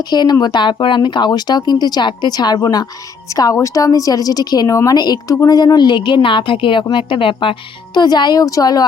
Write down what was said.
খেয়ে নেবো, তারপর আমি কাগজটাও কিন্তু চাটতে ছাড়বো না, কাগজটাও আমি চেটে চেটে খেয়ে নেবো, মানে একটুকুনো যেন লেগে না থাকে এরকম একটা ব্যাপার। তো যাই হোক চলো।